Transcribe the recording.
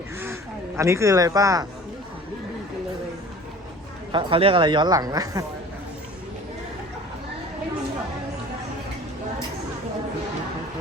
อันนี้คืออะไรป้า เขาเรียกอะไรย้อนหลังนะ